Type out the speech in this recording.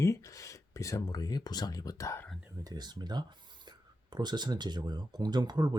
비산물에 의해 부상을 입었다라는 내용이 되겠습니다. 프로세스는 제조고요. 공정표를.